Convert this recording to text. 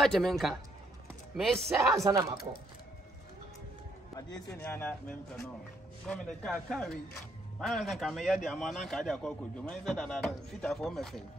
Te me nka. Mesɛ ansa na makɔ. Adeɛ sɛ nea na mempɛ no. Na mede kaa wei. Mayɛ sɛ nka meyɛ de ama na nka de akɔ akɔdwom. Ɛne sɛ dadaada fitafoɔ mɛfɛ yi.